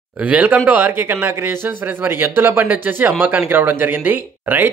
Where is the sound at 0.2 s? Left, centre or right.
Right.